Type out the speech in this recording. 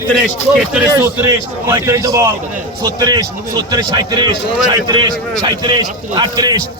33, 34, 34, 35 দেবো, 36, 36, 37, 37, 37, 38।